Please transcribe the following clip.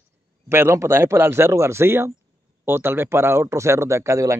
Perdón, tal vez para el Cerro García o tal vez para otro cerro de acá de Olancho.